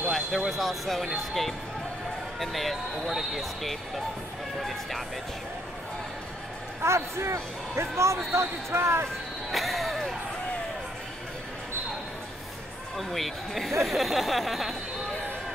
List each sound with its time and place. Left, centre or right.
0.1 s speech: centre
6.8 s speech: right
9.5 s a sound: centre
12.9 s speech: centre